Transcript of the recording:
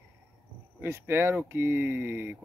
Eu espero que